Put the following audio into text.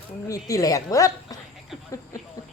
มันมีตีแหลกเบิด